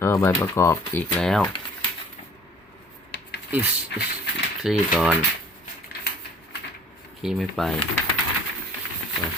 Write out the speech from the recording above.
ก็ใบประกอบอีกแล้ว อิสคลี่ก่อน คลี่ไม่ไป